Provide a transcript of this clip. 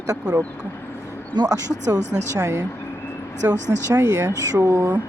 Та коробка. Ну, а що це означає? Це означає, що